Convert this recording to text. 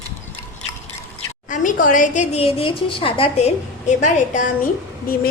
আমি কড়াইতে দিয়ে দিয়েছি সাদা তেল। এবার এটা আমি ডিমের